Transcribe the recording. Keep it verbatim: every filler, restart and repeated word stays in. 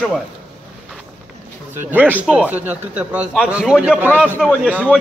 Вы что? Сегодня открытое празднование. А сегодня празднование, сегодня.